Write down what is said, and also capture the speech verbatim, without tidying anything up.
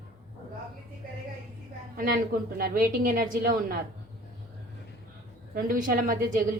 అని అనుకుంటున్నారు. వెయిటింగ్ ఎనర్జీలో ఉన్నారు. రెండు విషయాల మధ్య జగులు.